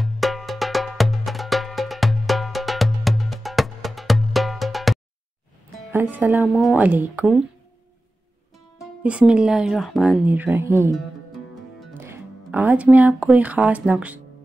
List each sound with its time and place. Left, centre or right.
0.0 s music: centre
5.9 s speech: centre
8.7 s speech: centre